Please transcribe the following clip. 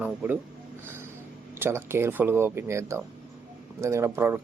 ఇప్పుడు చాలా కేర్ఫుల్గా ఓపెన్ చేద్దాం, ఎందుకంటే ప్రోడక్ట్.